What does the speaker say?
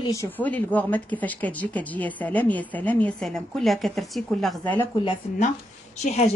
شوفوا لي ال gourmette كيفاش كتجي يا سلام يا سلام يا سلام، كلها كترتي، كلها غزاله، كلها فنه، شي حاجة.